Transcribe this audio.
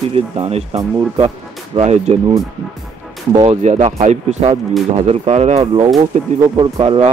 Series Danish Taimur का राह जुनून बहुत ज़्यादा हाइप के साथ व्यूज़ हासिल कर रहा है और लोगों के दिलों पर कर रहा।